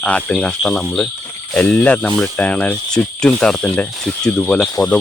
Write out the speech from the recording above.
ആട്ടും കഷ്ടം നമ്മൾ എല്ലാം നമ്മൾ ഇട്ടേണ ചുറ്റും തടത്തിന്റെ ചുറ്റും ഇതുപോലെ പൊത.